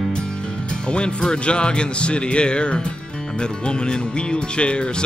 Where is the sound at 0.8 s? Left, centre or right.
Left.